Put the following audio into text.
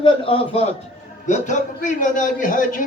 Vel afat ve takdi lena biha.